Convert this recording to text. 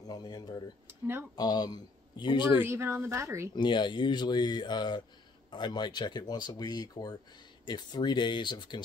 On the inverter. No. Usually, or even on the battery. Yeah, usually I might check it once a week, or if 3 days of